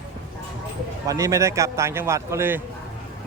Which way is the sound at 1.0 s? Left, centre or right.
Centre.